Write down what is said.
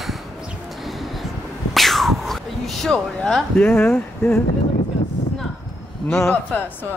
Are you sure, yeah? Yeah, yeah. It looks like it's going to snap. No. You go up first, so